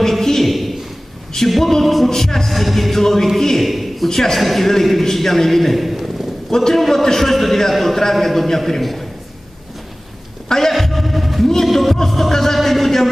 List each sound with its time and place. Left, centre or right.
0.1 s a sound: centre
0.5 s a sound: centre
1.8 s music: centre
2.0 s music: centre
3.3 s a man's voice: centre
6.7 s a man's voice: centre
10.7 s music: centre
12.0 s a man's voice: centre
12.5 s music: centre